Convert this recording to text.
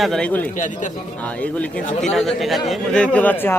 হাজার এগুলি, হ্যাঁ, এগুলি কিনছে 3000 টাকা দিয়ে। দেখতে পাচ্ছি।